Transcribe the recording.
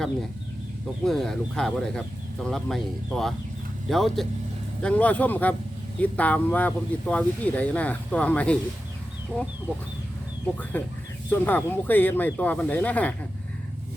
ครับเนี่ย ตกมือลูกค้าบ่ได้ครับสำหรับไม้ต่อเดี๋ยวจะ ยังรอชมครับติดตามว่าผมติดต่อวิธีใดนะต่อไม้ โอ้บก ส่วนมากผมบ่เคยเห็นไม้ต่อปานใดนะ